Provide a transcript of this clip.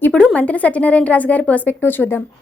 ఇప్పుడు మంతెన సత్యనారాయణ రాజు గారి పర్స్పెక్టివ్ చూద్దాం.